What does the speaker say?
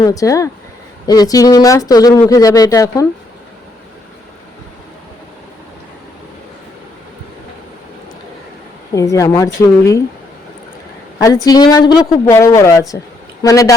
হচ্ছে। হ্যাঁ, এই যে চিংড়ি মাছ তোজোর মুখে যাবে এটা এখন। এই যে আমার চিংড়ি। আর চিংড়ি মাছগুলো খুব বড় বড় আছে, মানে।